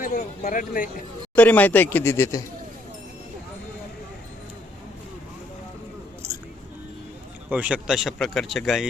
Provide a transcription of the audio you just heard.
मराठी नाही. तरी माहित आहे किती देते. पाहू शकता अशा प्रकारच्या गायी.